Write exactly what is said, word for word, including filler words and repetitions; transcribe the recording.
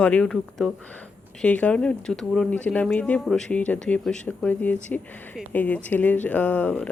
ঘরেও ঢুকতো, সেই কারণে জুতো পুরো নিচে নামিয়ে দিয়ে পুরো সিঁড়িটা ধুয়ে পরিষ্কার করে দিয়েছি। এই যে ছেলের।